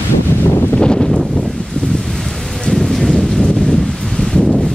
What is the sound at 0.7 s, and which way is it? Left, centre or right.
Wind noise, centre.